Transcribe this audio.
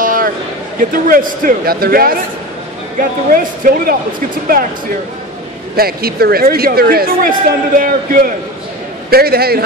Get the wrist too. Got the wrist. Got it? Got the wrist. Tilt it up. Let's get some backs here. Pat, keep the wrist. There you go. Keep the wrist. Keep the wrist under there. Good. Bury the head.